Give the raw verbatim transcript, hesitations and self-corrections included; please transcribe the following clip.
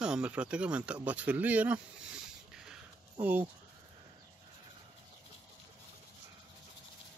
Tagħmel prattikament taqbad fil-liera u.